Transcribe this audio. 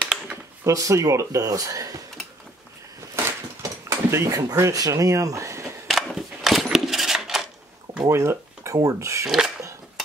Let's see what it does. Decompression in. Boy, that cord's short.